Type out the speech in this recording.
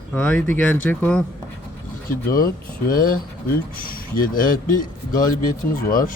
Haydi gelecek o. 2, 4 ve 3, 7. Evet, bir galibiyetimiz var.